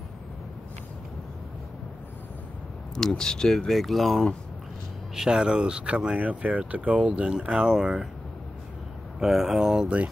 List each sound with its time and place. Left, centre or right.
3.0 s speech: centre
5.1 s speech: centre
9.2 s speech: centre